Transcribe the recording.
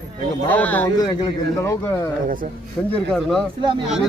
எங்கள் மாவட்டம் வந்து எங்களுக்கு இந்த அளவுக்கு செஞ்சிருக்காருன்னா.